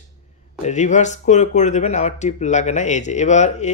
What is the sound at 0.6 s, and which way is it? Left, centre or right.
Speech, left.